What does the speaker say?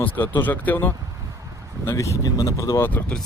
Можна сказати, теж активно. На вихідні ми не продавали тракторці.